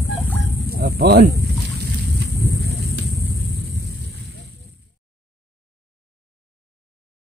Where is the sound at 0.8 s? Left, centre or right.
Right.